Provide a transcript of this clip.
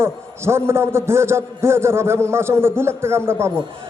সর্বনিম্ন আমাদের 2000 হবে এবং মাসে আমাদের 2 লাখ টাকা আমরা পাবো।